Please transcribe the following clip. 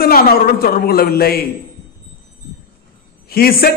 நான் அவருடன் தொடர்பு கொள்ளவில்லை. He said.